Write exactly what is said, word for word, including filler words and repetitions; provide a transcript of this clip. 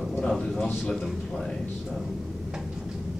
What I'll do is I'll just let them play. So.